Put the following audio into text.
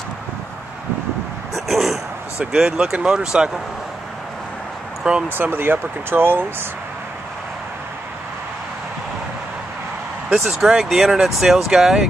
Just a good looking motorcycle. Chromed some of the upper controls. This is Greg, the internet sales guy.